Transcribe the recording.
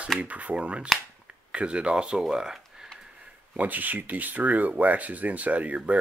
Performance, because it also, once you shoot these through, it waxes the inside of your barrel.